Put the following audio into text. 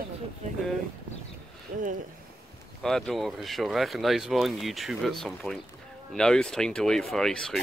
I don't know if she'll recognise me on YouTube at some point. Now it's time to wait for ice cream.